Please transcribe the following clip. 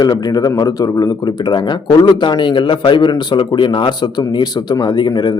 அப்படின்றத மருத்துவர்கள் வந்து குறிப்பிடுறாங்க. கொள்ளு தானியங்களில் ஃபைபர் என்று சொல்லக்கூடிய நார் சத்தும் நீர் சத்தும் அதிகம் நிறைந்து.